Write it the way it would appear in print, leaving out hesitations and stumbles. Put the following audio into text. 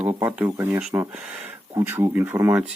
Лопатив, звісно, кучу інформації.